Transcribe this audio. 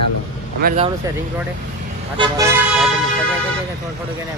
અમારે જવાનું છે રિંગ રોડે. આટો મારવા. ભાઈબંધની સગાઈ થઈ ગઈ છે, થોડું થોડુંક એને.